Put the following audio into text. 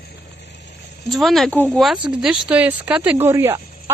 Dzwonek ugłas, gdyż to jest kategoria.